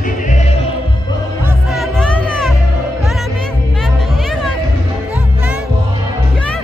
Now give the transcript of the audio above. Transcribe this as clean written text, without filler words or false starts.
Un saludo para mis amigos que están. Yo.